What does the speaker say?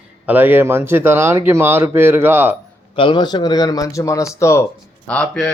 అలాగే మంచితనానికి మారుపేరుగా కల్మషం ఎరగని మంచి మనసుతో ఆప్యాయ.